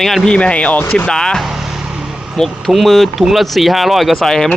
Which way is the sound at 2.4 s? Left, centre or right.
Centre.